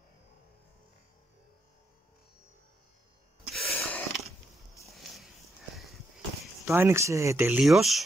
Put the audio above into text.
Το άνοιξε τελείως.